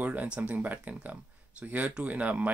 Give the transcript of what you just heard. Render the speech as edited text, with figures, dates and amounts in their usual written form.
Good and something bad can come. So here too, in our mind.